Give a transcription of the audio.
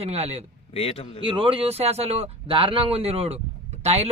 కాలేదు. వేయటం లేదు. ఈ రోడ్డు చూస్తే అసలు దారుణంగా ఉంది రోడ్డు. టైర్లు.